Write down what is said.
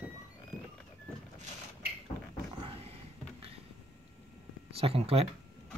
Second clip.